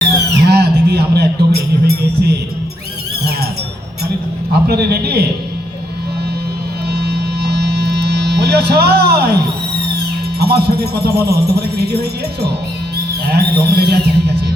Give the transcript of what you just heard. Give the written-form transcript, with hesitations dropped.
হ্যাঁ দিদি, আমরা একদম রেডি হয়ে গেছি। হ্যাঁ, তাহলে আপনারা রেডি? বলিও সবাই আমার সঙ্গে কথা বলো, তোমরা কি রেডি হয়ে গিয়েছো? একদম রেডি আছে, ঠিক আছে।